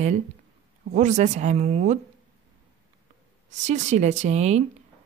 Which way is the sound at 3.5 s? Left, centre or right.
Right.